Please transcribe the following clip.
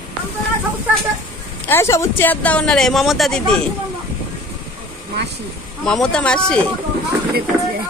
এই সবুজ চেয়ার দাও না রে মমতা দিদি, মাসি, মমতা মাসি।